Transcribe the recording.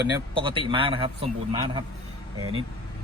เนี่ยปกติมากนะครับ สมบูรณ์มากนะครับ นี่